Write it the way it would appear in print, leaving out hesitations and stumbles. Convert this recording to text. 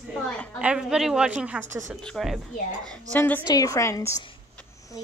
Everybody watching has to subscribe. Yeah. Send this to your friends.